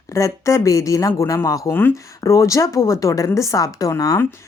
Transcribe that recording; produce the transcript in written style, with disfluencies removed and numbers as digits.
இரத்த பேதியெல்லாம் குணமாகும். ரோஜா பூவை தொடர்ந்து சாப்பிட்டோன்னா.